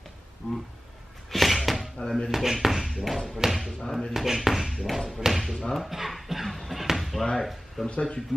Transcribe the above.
À l'américaine. À l'américaine. Hein? Ouais, comme ça tu te